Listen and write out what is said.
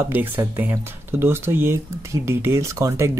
आप देख सकते हैं। तो दोस्तों ये थी डिटेल्स, कॉन्टैक्ट।